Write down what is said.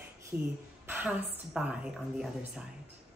He passed by on the other side.